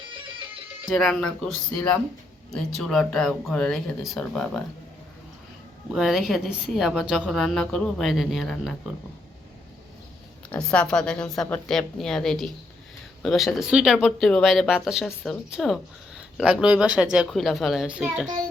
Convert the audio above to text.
যে রান্না করছিলাম, এই চুলাটা ঘরে রেখে দিছি, ওর বাবা ঘরে রেখে দিছি, আবার যখন রান্না করবো বাইরে নিয়ে রান্না করব। আর সাফা দেখেন, সাফা ট্যাপ নিয়ে রেডি। ওই বাসাতে সুইটার পরতে হইব, বাইরে বাতাস আসছে বুঝছো, লাগলো ওই বাসায় যা খুইলা ফেলায় সুইটার।